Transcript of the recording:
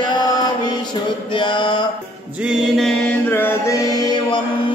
विशुद्ध्या जिनेन्द्रदेवं.